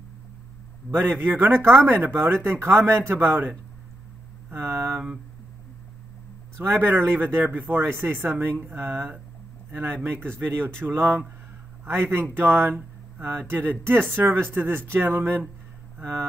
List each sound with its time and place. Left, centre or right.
0.9 s a man's voice: left
1.2 s speech: right
6.6 s speech: right